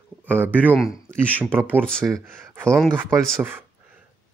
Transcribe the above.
Берем, ищем пропорции фалангов пальцев.